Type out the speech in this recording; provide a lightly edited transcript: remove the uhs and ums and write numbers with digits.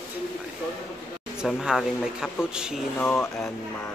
So I'm having my cappuccino and my